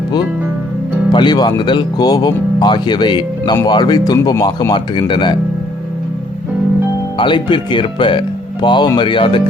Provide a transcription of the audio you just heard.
பழிவாங்குதல், கோபம் ஆகியவை நம் வாழ்வை துன்பமாக மாற்றுகின்றன. அழைப்பிற்கேற்ப பாவமறியாத.